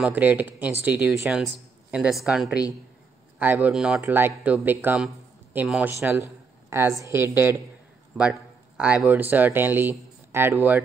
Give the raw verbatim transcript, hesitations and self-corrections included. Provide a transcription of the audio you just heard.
Democratic institutions in this country. I would not like to become emotional as he did, but I would certainly advert.